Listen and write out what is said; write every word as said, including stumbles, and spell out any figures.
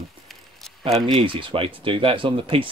And the easiest way to do that is on the P C.